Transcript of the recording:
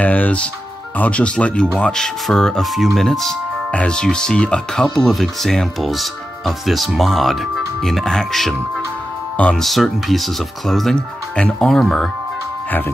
As I'll just let you watch for a few minutes as you see a couple of examples of this mod in action on certain pieces of clothing and armor having.